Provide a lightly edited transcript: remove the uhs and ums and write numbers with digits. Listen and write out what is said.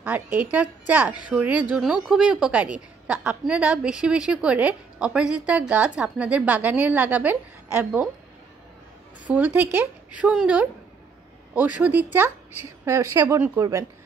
আর এটা চা শরীরের জন্য খুবই উপকারী। তা আপনারা বেশি বেশি করে অপরাজিতা গাছ আপনাদের বাগানে লাগাবেন এবং ফুল থেকে সুন্দর ঔষধি চা সেবন করবেন।